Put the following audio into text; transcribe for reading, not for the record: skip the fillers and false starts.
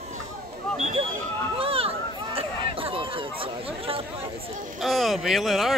Oh, Beelan, all